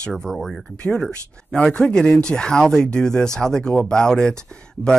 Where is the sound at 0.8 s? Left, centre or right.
Left.